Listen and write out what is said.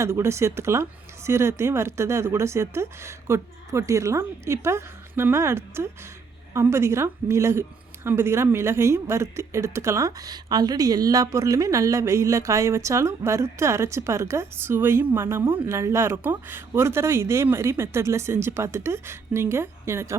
அது கூட சேர்த்துக்கலாம். சீரகத்தையும் வறுத்ததை அது கூட சேர்த்து கொட்டிடலாம். இப்போ நம்ம அடுத்து 50 கிராம் மிளகு, 50 கிராம் மிளகையும் வறுத்து எடுத்துக்கலாம். ஆல்ரெடி எல்லா பொருளுமே நல்லா வெயிலில் காய வச்சாலும் வறுத்து அரைச்சி பாருங்க, சுவையும் மனமும் நல்லாயிருக்கும். ஒரு தடவை இதே மாதிரி மெத்தடில் செஞ்சு பார்த்துட்டு நீங்கள் எனக்கு